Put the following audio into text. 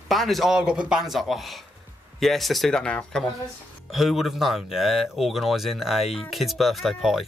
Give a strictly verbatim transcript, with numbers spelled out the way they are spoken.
Banners. Oh, I've got to put banners up. Oh. Yes, let's do that now. Come on. Who would have known, yeah, organising a kid's birthday party